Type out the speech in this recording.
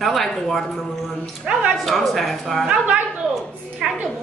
I like the watermelon ones. I like So I'm satisfied. I like those. Can I get